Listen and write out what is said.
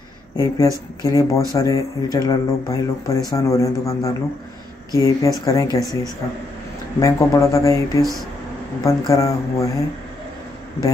AEPS के लिए बहुत सारे रिटेलर लोग, भाई लोग परेशान हो रहे हैं, दुकानदार लोग, कि AEPS करें कैसे इसका। बैंक ऑफ बड़ौदा का AEPS बंद करा हुआ है।